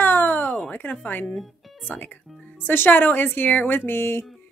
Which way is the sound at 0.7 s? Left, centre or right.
Left.